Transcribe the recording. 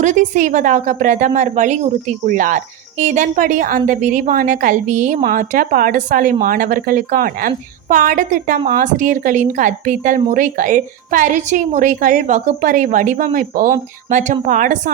உறுதி செய்வதாக பிரதமர் வலியுறுத்தியுள்ளார். இதன்படி அந்த விரிவான கல்வியை மாற்ற பாடசாலை மாணவர்களுக்கான பாடத்திட்டம், ஆசிரியர்களின் கற்பித்தல் முறைகள், பரீட்சை முறைகள், வகுப்பறை வடிவமைப்பு மற்றும் பாடசாலை.